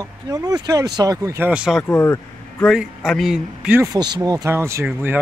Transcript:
You know, North Catasauqua and Catasauqua are great, I mean, beautiful small towns here in Lehigh.